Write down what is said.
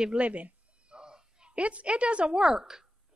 Living. It doesn't work.